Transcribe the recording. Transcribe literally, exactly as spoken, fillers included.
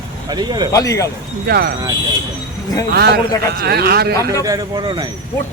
পালিয়ে গেল। পালিয়ে গেল। যা। আচ্ছা আচ্ছা। আর খবর দেখাচ্ছে। আর আমরা ওইটা বড় নাই।